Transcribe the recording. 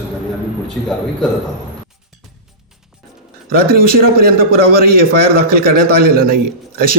अनुषंगाने आम्ही पुढची कारवाई करत आहोत. रात्री उशिरापर्यंत कुणावरही FIR दाखल करण्यात आलेला नाही, अशी.